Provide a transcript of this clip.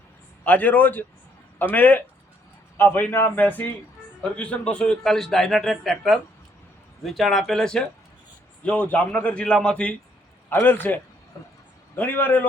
આજે રોજ અમે આ ભાઈના મેસી ફર્ગ્યુસન 241 ડાયનાટ્રેક ટ્રેક્ટર વેચાણ આપેલે છે, જો જામનગર જિલ્લામાંથી આવેલ છે. ઘણીવાર એ.